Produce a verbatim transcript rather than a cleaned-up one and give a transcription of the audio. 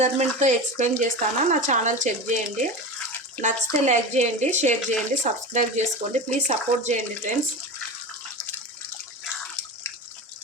మెజర్మెంట్తో explain చేస్తాను. నా channel check చేయండి. నచ్చితే లైక్ చేయండి, షేర్ చేయండి, సబ్స్క్రైబ్ చేసుకోండి. ప్లీజ్ సపోర్ట్ చేయండి ఫ్రెండ్స్.